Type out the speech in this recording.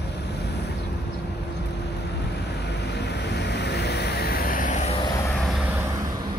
(no speech)